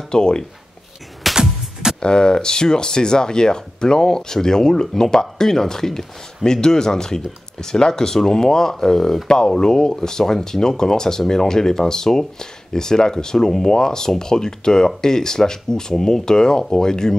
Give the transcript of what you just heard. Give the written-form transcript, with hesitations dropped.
Sur ces arrière-plans se déroule non pas une intrigue, mais deux intrigues. Et c'est là que, selon moi, Paolo Sorrentino commence à se mélanger les pinceaux. Et c'est là que, selon moi, son producteur et slash ou son monteur aurait dû